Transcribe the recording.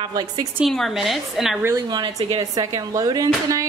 Have like 16 more minutes, and I really wanted to get a second load in tonight.